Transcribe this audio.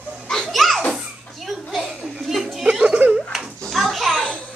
Yes! You win. You do? Okay.